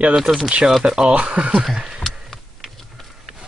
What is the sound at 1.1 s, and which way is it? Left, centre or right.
Speech, right.